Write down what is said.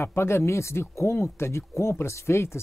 Pagamentos de conta de compras feitas.